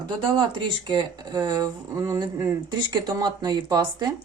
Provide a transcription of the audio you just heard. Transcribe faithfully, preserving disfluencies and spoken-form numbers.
Додала трішки, ну, трішки томатної пасти.